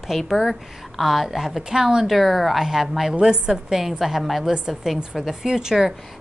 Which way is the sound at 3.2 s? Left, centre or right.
Centre.